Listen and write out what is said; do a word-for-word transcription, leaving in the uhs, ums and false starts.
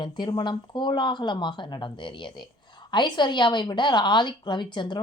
திருமணம் கோலாகலமாக நடந்தேறியது. ஐஸ்வர்யாவை விட ஆதிக் ரவிச்சந்திரன்.